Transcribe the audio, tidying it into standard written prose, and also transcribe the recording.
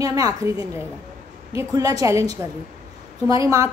में आखिरी दिन रहेगा। ये खुला चैलेंज कर रही हूँ। तुम्हारी माँ।